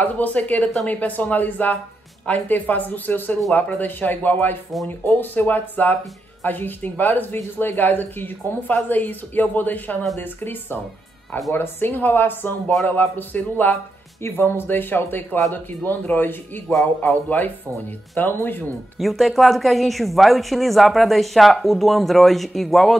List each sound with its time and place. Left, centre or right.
0.0 s speech: left
14.2 s speech: left
18.9 s speech: centre